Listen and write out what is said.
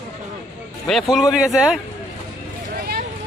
भैया फूल गोभी कैसे है?